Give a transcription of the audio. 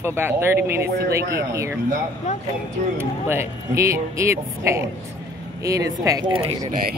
For about 30 minutes till they get here. But it's packed. It is packed out here today.